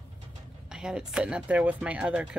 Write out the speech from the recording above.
I had it sitting up there with my other